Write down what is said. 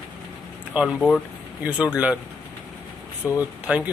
On board you should learn. So thank you.